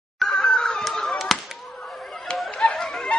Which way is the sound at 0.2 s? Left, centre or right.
Centre.